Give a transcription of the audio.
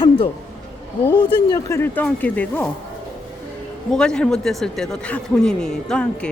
감독 모든 역할을 떠안게 되고 뭐가 잘못됐을 때도 다 본인이 떠안게.